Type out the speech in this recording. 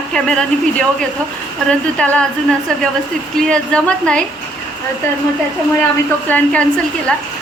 कॅमेराने video घेतो, परंतु त्याला अजून असं व्यवस्थित क्लिअर जमत नाही. तर मग त्याच्यामुळे आम्ही तो प्लॅन कॅन्सल केला.